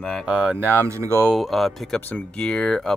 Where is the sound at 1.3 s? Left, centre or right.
Centre.